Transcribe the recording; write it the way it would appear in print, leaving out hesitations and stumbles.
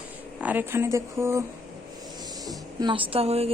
আর এখানে দেখো নাস্তা হয়ে।